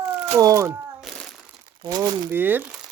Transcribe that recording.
10, 11.